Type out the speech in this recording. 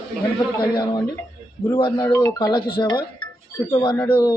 గణపతి కళ్యాణం అండి. గురువారం నాడు పల్లకి సేవ, శుక్రవారం నాడు.